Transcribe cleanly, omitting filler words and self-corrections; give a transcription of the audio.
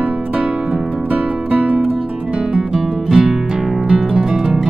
(no speech)